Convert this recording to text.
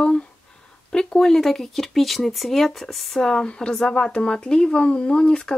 Прикольный такой кирпичный цвет с розоватым отливом, но не сказать,